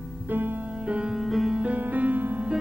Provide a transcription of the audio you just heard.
(no speech)